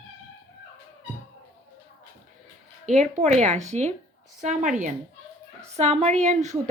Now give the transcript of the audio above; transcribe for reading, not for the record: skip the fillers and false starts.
এরপরে আসি সামারিয়ান। সামারিয়ান সুতা।